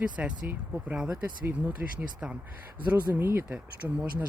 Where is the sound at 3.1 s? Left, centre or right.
Right.